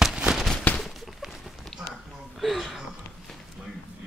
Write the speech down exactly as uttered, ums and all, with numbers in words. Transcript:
Tak, no,